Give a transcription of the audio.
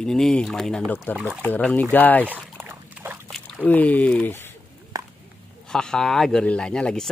Ini nih mainan dokter-dokteran nih guys. Wih. Haha, gorilanya lagi.